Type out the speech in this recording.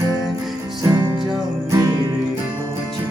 စမ်းကြောင်းလေးတွေပေါ်ချစ်။